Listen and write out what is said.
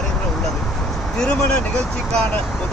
உள்ளது. திருமண நிகழ்ச்சிக்கான.